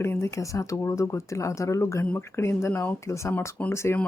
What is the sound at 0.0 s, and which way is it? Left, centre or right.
Speech, left.